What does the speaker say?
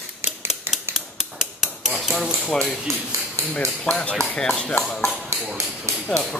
Well, I started with clay, then made a plaster cast out of it. Put